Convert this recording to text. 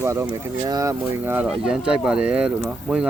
ပါတော့မယ်ခင်ဗျာ။မုန့်ဟင်းခါးတော့အရမ်းကြိုက်ပါတယ်လို့နော်မုန့်ဟင်းခါး။